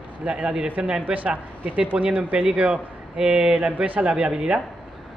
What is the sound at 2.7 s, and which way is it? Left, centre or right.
A man's voice, right.